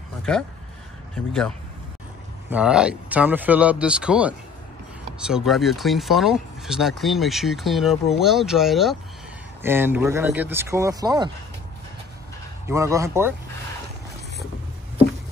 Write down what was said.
Okay, here we go. All right, time to fill up this coolant. So grab your clean funnel. If it's not clean, make sure you clean it up real well, dry it up, and we're gonna get this coolant flowing. You wanna go ahead and pour it?